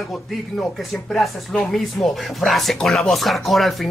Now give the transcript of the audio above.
Algo digno, que siempre haces lo mismo. Frase con la voz hardcore al final.